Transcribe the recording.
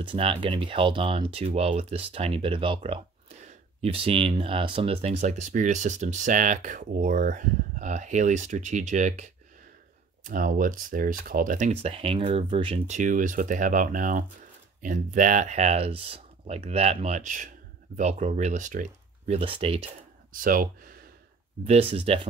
It's not going to be held on too well with this tiny bit of Velcro. You've seen some of the things like the Spearia System Sack or Haley Strategic. What's theirs called? I think it's the Hanger version 2 is what they have out now. And that has like that much Velcro real estate. So this is definitely